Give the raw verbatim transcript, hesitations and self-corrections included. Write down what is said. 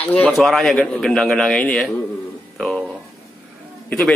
Buat suaranya gendang-gendangnya ini ya. Mm-hmm. Tuh. Itu beda.